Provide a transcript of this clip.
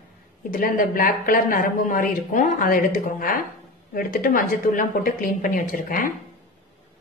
இதில் இந்த black colour நரம்பு மாதிரி இருக்கும், அதை எடுத்துக்கோங்க. எடுத்துட்டு மஞ்சத்தூள்லாம் போட்டு க்ளீன் பண்ணி வச்சுருக்கேன்.